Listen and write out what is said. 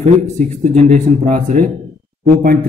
Sixth generation processor, 2.3.